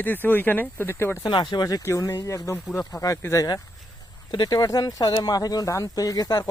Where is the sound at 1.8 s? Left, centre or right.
Left.